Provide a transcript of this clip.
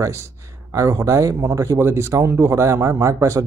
Price. আৰু সদায় মনত ৰাখিব যে ডিছকাউণ্টটো সদায় আমাৰ মাৰ্ক প্ৰাইচত।